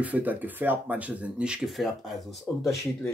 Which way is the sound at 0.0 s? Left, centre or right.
Right.